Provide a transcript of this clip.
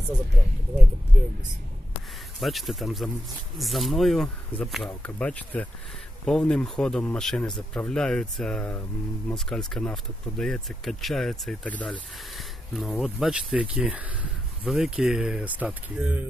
Це заправка. Давайте подивимось. Бачите, там за мною заправка. Бачите, повним ходом машини заправляються, москальська нафта продається, качається і так далі. Ну от бачите, які великі статки.